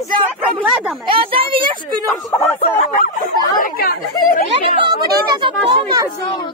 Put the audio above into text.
Čekaj, gleda me. Evo, daj mi ljušku i nož. Ja ne mogu ni da ga pomažem.